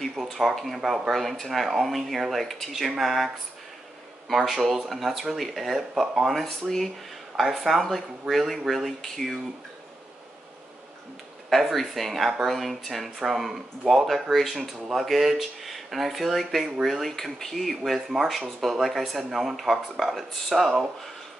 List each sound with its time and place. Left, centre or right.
0.1 s speech: centre
4.3 s speech: centre
6.3 s speech: centre
11.5 s speech: centre
17.1 s speech: centre